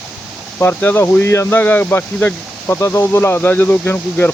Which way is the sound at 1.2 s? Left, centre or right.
Left.